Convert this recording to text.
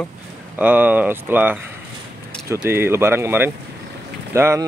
Setelah cuti lebaran kemarin. Dan